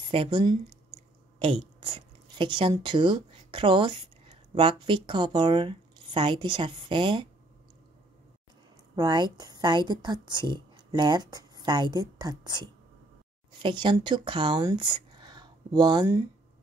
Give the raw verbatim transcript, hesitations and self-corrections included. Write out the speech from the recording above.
Seven, eight. Section two, cross, rock recover, side chassé, right side touch, left side touch. Section two counts one.